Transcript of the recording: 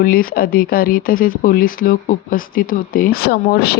Police अधिकारी तसेच police लोक उपस्थित होते. समोर.